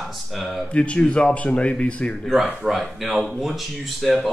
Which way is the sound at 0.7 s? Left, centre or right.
Centre.